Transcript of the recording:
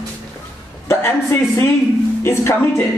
The MCC is committed.